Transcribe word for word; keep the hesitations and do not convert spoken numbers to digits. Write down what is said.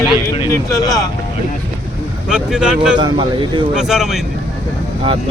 ఇట్లల్లా ప్రతి దాంట్లో ప్రసారమైంది.